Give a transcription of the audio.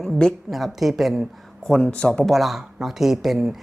บิ๊กนะครับที่เป็นคนสปปลาวเนาะที่เป็น